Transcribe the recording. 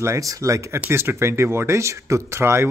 Lights like at least 20 wattage to thrive.